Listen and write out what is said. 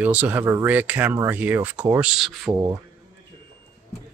You also have a rear camera here, of course, for